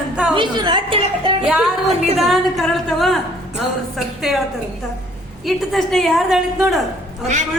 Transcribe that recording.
ಅಂತ ಅವ್ನು. ಯಾರು ನಿಧಾನ ಕರಳ್ತಾವ ಅವ್ರು ಸತ್ಯ ಹೇಳ್ತಾರಂತ. ಇಟ್ಟ ತಕ್ಷಣ ಯಾರ್ದು ಅಳಿತ್ ನೋಡು ಅವ್ರು.